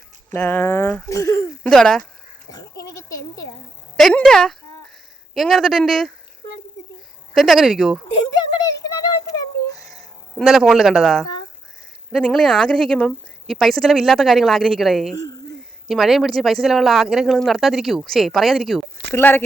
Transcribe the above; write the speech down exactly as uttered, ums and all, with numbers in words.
ആ, എന്തുവാടാ? എനിക്ക് ടെന്റ് വേണം. ടെന്റാ? എങ്ങനത്തെ ടെന്റ്? ടെന്റ് അങ്ങനെ ഇരിക്കുവോ? ടെന്റ് അങ്ങനെ ഇരിക്കുന്ന ടെന്റ്. ഇന്നലെ ഫോണിൽ കണ്ടതാ. എടാ, നിങ്ങൾ ആഗ്രഹിക്കുമ്പം ഈ പൈസ ചെലവില്ലാത്ത കാര്യങ്ങൾ ആഗ്രഹിക്കണേ. ഈ മഴയും പിടിച്ച് പൈസ ചെലവുള്ള ആഗ്രഹങ്ങൾ നടത്താതിരിക്കൂ, ശേ പറയാതിരിക്കൂ പിള്ളേരൊക്കെ.